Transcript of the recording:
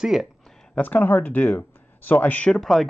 See it. That's kind of hard to do. So I should have probably